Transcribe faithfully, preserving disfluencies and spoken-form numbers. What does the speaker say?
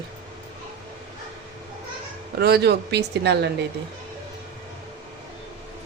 రోజు ఒక పీస్ తినాలండి ఇది.